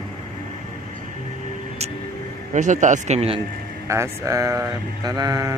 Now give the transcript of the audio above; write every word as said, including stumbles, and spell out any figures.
Pero sa taas kami ng S M. Tara!